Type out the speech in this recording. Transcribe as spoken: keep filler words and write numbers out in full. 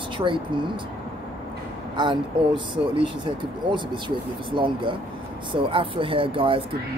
Straightened, and also Alicia's hair could also be straightened if it's longer. So Afro hair guys could.